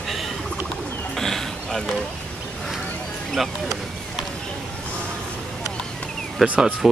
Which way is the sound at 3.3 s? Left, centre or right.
Centre.